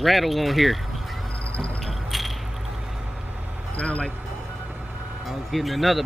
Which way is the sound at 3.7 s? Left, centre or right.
Left.